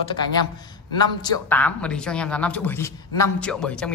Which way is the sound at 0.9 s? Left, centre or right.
Centre.